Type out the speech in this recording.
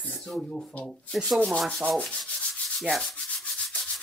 It's all your fault. It's all my fault. Yeah.